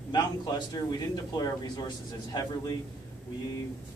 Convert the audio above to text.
Mountain cluster, we didn't deploy our resources as heavily. We